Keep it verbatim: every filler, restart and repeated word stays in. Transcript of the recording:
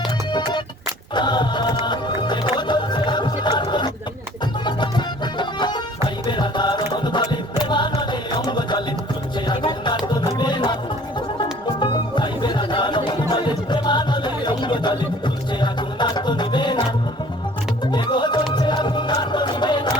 ভাই বেরাদার বলে প্রেমানলে অঙ্গ জলে, জ্বলছে আগুন আর তো নিবে না। ভাই বেরাদার বলে প্রেমানলে অঙ্গ জলে, জ্বলছে আগুন আর তো নিবে না। এগো জ্বলছে আগুন আর তো নিবে না।